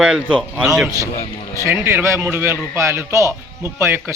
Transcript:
రూపాయలతో అని చెప్తున్నారు. సెంటు 23,000 రూపాయలతో 31.